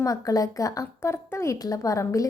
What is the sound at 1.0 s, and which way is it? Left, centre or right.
A woman's voice, left.